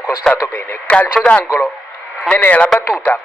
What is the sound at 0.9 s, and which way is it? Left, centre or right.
Speech, left.